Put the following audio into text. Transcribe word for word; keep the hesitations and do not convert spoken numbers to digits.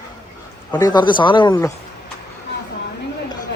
വണ്ടി നിറച്ച് സാധനങ്ങളുണ്ടല്ലോ.